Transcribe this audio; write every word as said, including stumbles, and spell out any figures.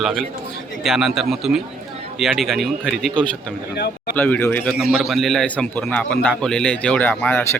लागेल. त्यानंतर मग तुम्ही या ठिकाणी येऊन खरेदी करू शकता. मित्रांनो, आपला व्हिडिओ एकच नंबर बनलेला आहे. संपूर्ण आपण दाखवलेले आहे जेवढ्या माझ्या.